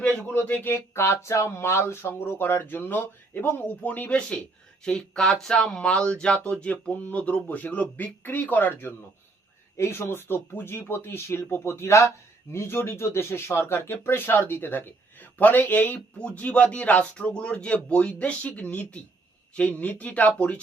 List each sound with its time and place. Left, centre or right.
0.0 s speech: left
0.9 s speech: left
9.7 s speech: left
17.0 s speech: centre